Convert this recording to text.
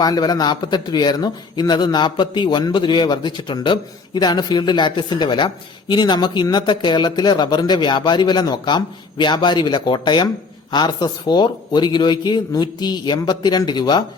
പാലിന്റെ വില 48 രൂപയായിരുന്നു. ഇന്നത് 49 രൂപയെ വർദ്ധിച്ചിട്ടുണ്ട്. ഇതാണ് ഫീൽഡ് ലാറ്റക്സിന്റെ വില. ഇനി നമുക്ക് ഇന്നത്തെ കേരളത്തിലെ റബ്ബറിന്റെ വ്യാപാരി വില നോക്കാം. വ്യാപാരി വില കോട്ടയം RSS 4 ഒരു കിലോയ്ക്ക് 182 രൂപ.